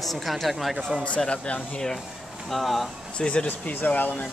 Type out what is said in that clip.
Some contact microphones set up down here. So these are just piezo elements.